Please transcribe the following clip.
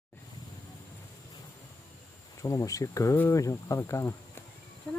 Chỗ nó mà xí cỡ cho cá cá.